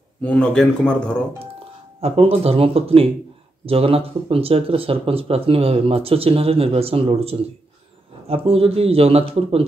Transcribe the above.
ମୁଁ ନଗେନ କୁମାର ଧର। ଆପଣଙ୍କ ଧର୍ମପତ୍ନୀ ଜଗନ୍ନାଥପୁର ପଞ୍ଚାୟତରେ ସରପଞ୍ଚ ପ୍ରାର୍ଥିନୀ ଭାବେ ମାଛ ଚିହ୍ନରେ ନିର୍ବାଚନ ଲଢ଼ୁଛନ୍ତି। ଆପଣଙ୍କୁ ଯଦି ଜଗନ୍ନାଥପୁର।